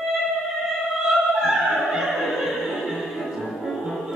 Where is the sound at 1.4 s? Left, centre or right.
Centre.